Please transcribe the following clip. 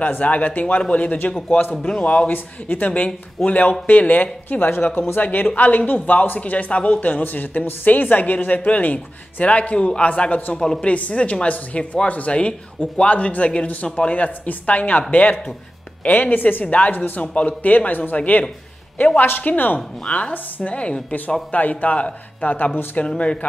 Para a zaga, tem o Arboleda, o Diego Costa, o Bruno Alves e também o Léo Pelé, que vai jogar como zagueiro, além do Walce, que já está voltando, ou seja, temos 6 zagueiros aí pro elenco. Será que a zaga do São Paulo precisa de mais reforços aí? O quadro de zagueiros do São Paulo ainda está em aberto? É necessidade do São Paulo ter mais um zagueiro? Eu acho que não, mas, né, o pessoal que tá aí tá buscando no mercado.